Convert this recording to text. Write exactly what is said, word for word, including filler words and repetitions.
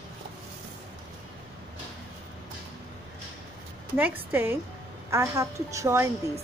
Next thing, I have to join these.